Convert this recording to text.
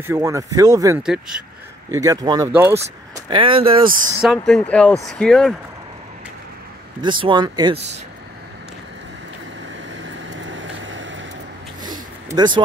If you want to feel vintage, you get one of those. And there's something else here. This one is